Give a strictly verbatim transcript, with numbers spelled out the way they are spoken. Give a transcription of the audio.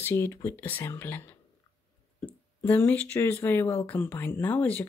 Proceed with assembling. The mixture is very well combined now, as you